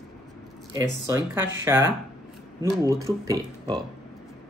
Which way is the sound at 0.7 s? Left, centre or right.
Centre.